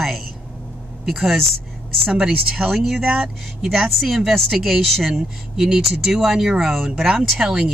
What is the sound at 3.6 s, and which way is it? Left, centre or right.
Speech, centre.